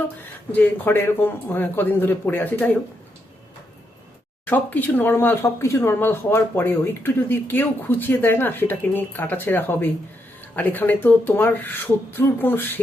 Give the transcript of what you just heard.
যে ঘরে এরকম কদিন ধরে পড়ে আছে। যাই হোক, সব কিছু নর্মাল হওয়ার পরেও একটু যদি কেউ খুঁচিয়ে দেয় না, সেটাকে নিয়ে কাটাছেঁড়া হবেই। আর এখানে তো তোমার শত্রুর কোনো